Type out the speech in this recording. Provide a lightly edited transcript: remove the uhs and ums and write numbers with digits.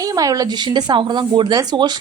യുമായുള്ള ജിഷിന്റെ സൗഹൃദം കൂടുതൽ സോഷ്യൽ